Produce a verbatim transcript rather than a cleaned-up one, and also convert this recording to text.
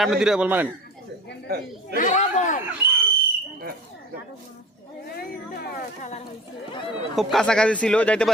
আপনি দুইটা বল মারেন। খুব কাছাকাছি ছিল, যাইতে।